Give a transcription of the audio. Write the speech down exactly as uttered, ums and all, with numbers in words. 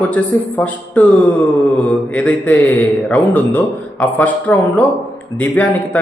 వచ్చేసి ఫస్ట్ ఏదైతే రౌండ్ ఉందో ఆ ఫస్ట్ రౌండ్లో దివ్యా నిఖిత.